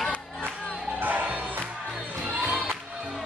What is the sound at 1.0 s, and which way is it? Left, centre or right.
Music, right.